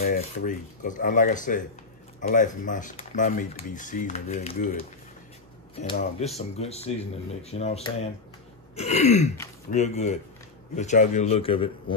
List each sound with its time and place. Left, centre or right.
0.0 s speech: left